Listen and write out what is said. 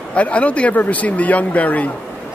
I don't think I've ever seen the young berry.